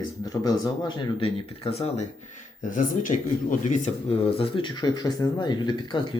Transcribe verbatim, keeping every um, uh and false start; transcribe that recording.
Зробили зауваження людині, підказали. Зазвичай, от дивіться, е, зазвичай, якщо я щось не знаю, люди підказують.